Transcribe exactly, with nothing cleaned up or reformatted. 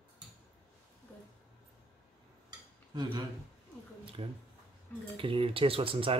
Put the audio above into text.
Good. This is good. Good. Good. Good. Can you taste what's inside?